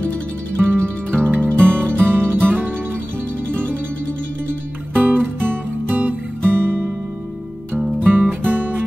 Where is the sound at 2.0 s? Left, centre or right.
Right.